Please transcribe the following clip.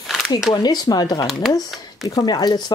Figur nächstes Mal dran ist. Die kommen ja alle zwei.